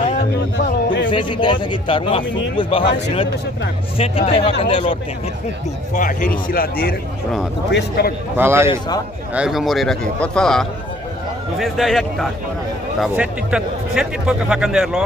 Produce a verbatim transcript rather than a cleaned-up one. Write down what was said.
duzentos e dez hectares, um açude, duas barracas grandes, cento e dez vacas Nelore tem, vende com tudo, forrageira, ensiladeira. Pronto. O preço tava. Fala aí. Aí, João Moreira aqui, pode falar. duzentos e dez hectares. Tá bom. Cento e, cento e poucas vacas Nelore.